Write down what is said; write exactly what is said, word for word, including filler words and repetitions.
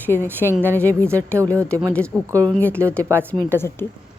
शे शेंगदाणे जे भिजत ठेवले होते, म्हणजेच उकळून घेतले होते पाच मिनटासाठी.